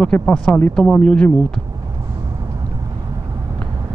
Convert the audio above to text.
Do que passar ali e tomar 1.000 de multa.